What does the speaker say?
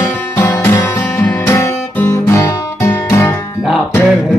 Now.